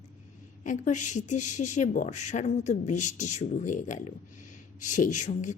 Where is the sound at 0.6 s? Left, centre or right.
Left.